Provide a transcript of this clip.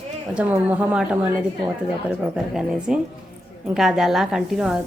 కొంచెం మొహమాటం అనేది పోతుంది ఒకరికొకరికి అనేసి. ఇంకా అది అలా కంటిన్యూ.